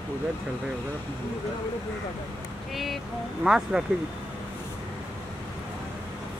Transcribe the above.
उधर चल रहे हैं, उधर। ठीक हूँ। मास्क रखिए।